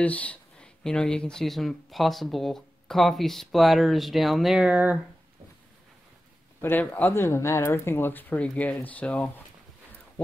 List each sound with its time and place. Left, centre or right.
0.0 s speech: centre
4.6 s speech: centre
6.6 s speech: left
7.2 s speech: left; by 9.3 s centre